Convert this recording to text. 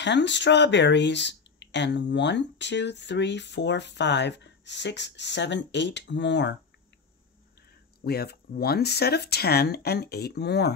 10 strawberries and 1, 2, 3, 4, 5, 6, 7, 8 more. We have one set of 10 and 8 more.